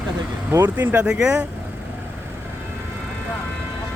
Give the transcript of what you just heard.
ভোর 3টা থেকে।